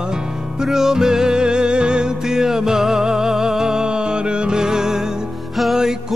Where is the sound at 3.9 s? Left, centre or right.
Right.